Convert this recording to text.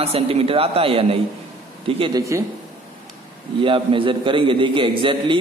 Centimetre आता है या नहीं। ठीक है, देखिए ये आप मेजर करेंगे, देखिए एग्जैक्टली।